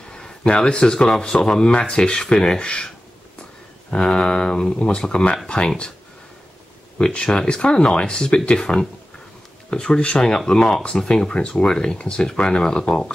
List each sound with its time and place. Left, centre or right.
0.5 s speech: left
3.9 s speech: centre
7.0 s speech: left